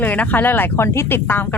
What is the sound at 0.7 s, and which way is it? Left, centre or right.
Speech, left.